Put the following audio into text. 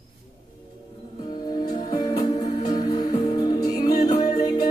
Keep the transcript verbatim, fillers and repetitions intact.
Y me duele.